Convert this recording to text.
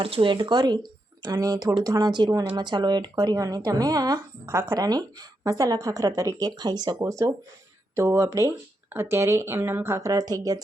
મરચું એડ કરી અને થોડું ધાણા જીરું અને મસાલો એડ કરી અને તમે આ ખાખરાને મસાલા ખાખરા તરીકે ખાઈ શકો છો. તો આપણે અત્યારે એમનામ ખાખરા થઈ ગયા.